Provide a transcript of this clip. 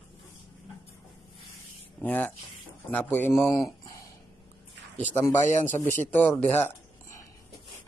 Nya napo imong istambayan sa visitor diha.